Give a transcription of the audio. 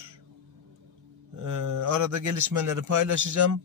Arada gelişmeleri paylaşacağım.